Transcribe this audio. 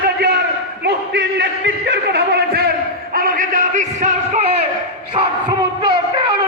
জিয়ার মুক্তির নেতৃত্বের কথা বলেছেন। আমাকে যারা বিশ্বাস করে, সাত সমুদ্র 13।